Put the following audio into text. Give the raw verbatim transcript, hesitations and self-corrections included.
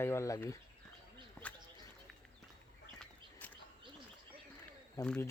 আইবার লাগি। আমি।